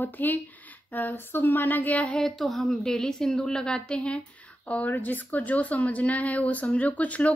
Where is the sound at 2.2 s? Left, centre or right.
Centre.